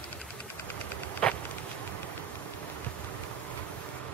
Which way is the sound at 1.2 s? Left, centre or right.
Left.